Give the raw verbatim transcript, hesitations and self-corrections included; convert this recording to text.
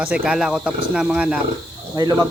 Kasi kala ko tapos na mga anak, may lumabas.